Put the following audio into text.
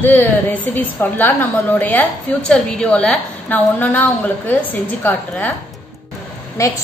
Recipes பண்ணலாம். நம்மளுடைய future வீடியோவில் நான் ஒன்றொன்னா உங்களுக்கு செஞ்சு காட்டுறேன். நெக்ஸ்ட்.